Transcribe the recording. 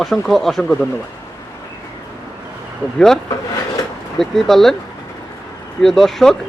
অসংখ্য অসংখ্য ধন্যবাদ। তো ভিউয়ার দেখতেই পারলেন প্রিয় দর্শক।